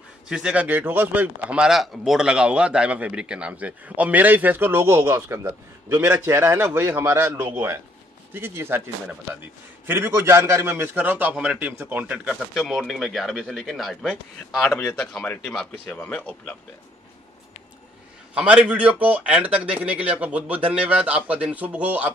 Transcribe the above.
शीशे का गेट होगा, उसमें हमारा बोर्ड लगा होगा दायमा फैब्रिक के नाम से, और मेरा ही फेस का लोगो होगा उसके अंदर। जो मेरा चेहरा है ना वही हमारा लोगो है, ठीक है जी। ये सारी चीज़ मैंने बता दी। फिर भी कोई जानकारी मैं मिस कर रहा हूँ तो आप हमारी टीम से कांटेक्ट कर सकते हो। मॉर्निंग में 11 बजे से लेकर नाइट में 8 बजे तक हमारी टीम आपकी सेवा में उपलब्ध है। हमारी वीडियो को एंड तक देखने के लिए आपका बहुत बहुत धन्यवाद। आपका दिन शुभ हो। आप।